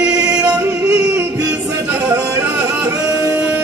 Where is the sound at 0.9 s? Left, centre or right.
Right.